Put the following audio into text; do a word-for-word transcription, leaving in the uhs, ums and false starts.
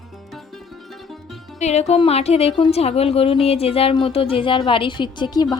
এরকম মাঠে দেখুন ছাগল গরু নিয়ে যে যার মতো যে যার বাড়ি ফিরছে, কি।